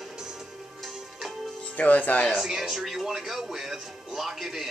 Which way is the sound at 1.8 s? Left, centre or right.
Left.